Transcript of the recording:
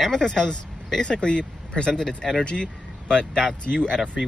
Amethyst has basically presented its energy, but that's you at a free.